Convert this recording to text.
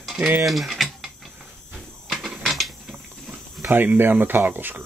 And tighten down the toggle screw.